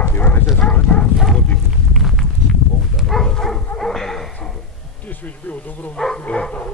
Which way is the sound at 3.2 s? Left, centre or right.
Centre.